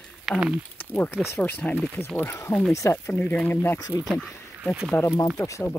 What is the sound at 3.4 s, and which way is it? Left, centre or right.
Speech, left.